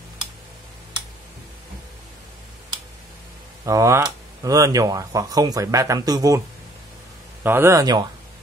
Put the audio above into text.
Đó, rất là nhỏ, khoảng 0,384V. Đó, rất là nhỏ.